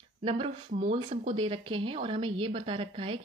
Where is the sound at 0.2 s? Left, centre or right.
Centre.